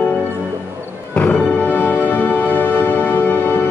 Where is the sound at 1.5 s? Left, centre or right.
Left.